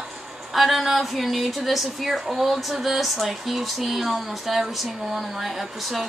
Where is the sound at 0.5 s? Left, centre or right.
Centre.